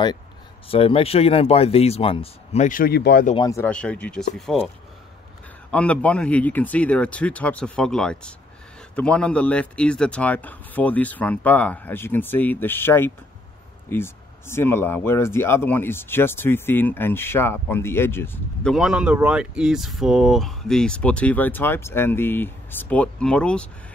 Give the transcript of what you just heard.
Right? So make sure you don't buy these ones. Make sure you buy the ones that I showed you just before. On the bonnet here, you can see there are two types of fog lights. The one on the left is the type for this front bar. As you can see, the shape is similar, whereas the other one is just too thin and sharp on the edges. The one on the right is for the Sportivo types and the sport models.